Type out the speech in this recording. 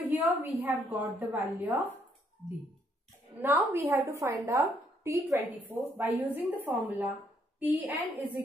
Here we have got the value of D. Now we have to find out T24 by using the formula Tn is